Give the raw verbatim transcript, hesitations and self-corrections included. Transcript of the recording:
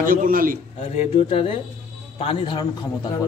প্রণালী রেডিয়েটরে পানি ধারণ ক্ষমতা।